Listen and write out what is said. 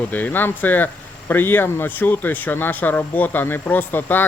І нам це приємно чути, що наша робота не просто так.